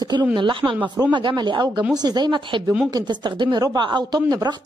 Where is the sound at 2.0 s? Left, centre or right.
Right.